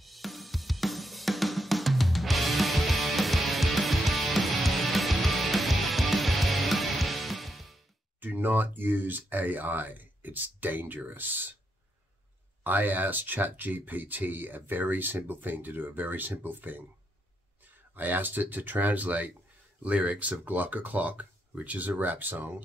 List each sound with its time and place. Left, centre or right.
0.0 s drum kit: centre
8.2 s speech: right
12.6 s speech: right
17.9 s speech: right